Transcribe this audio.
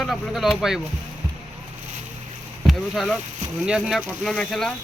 আপোনালোকে ল'ব পাৰিব। এইবোৰ চাই লওক, ধুনীয়া ধুনীয়া কটনৰ মেখেলা।